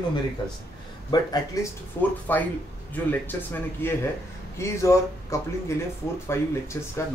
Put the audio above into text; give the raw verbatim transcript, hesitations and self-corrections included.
Numericals, but at least fourth five जो lectures मैंने किए हैं कीज और कपलिंग के लिए, fourth five lectures का।